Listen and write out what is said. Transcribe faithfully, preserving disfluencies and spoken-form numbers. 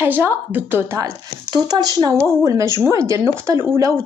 حاجة بال total. ال total شنو هو؟ هو المجموع ديال النقطة الأولى.